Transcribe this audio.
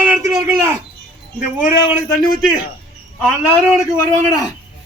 இடத்துல இருக்குல்ல, இந்த ஊரே உனக்கு தண்ணி ஊத்தி எல்லாரும் உனக்கு வருவாங்கடா.